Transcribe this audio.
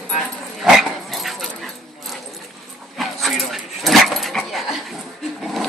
Yeah, so you don't get shot. Yeah.